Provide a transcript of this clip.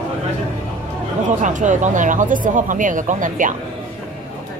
Auto Control 的功能，然后这时候旁边有个功能表。